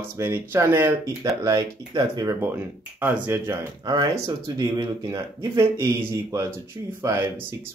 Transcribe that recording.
Benny channel. Hit that like, hit that favorite button as you join. Alright, so today we're looking at given A is equal to 3, 5, 6,